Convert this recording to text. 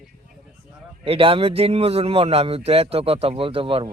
এটা আমি দিন মজুর মন, আমি তো এত কথা বলতে পারবো।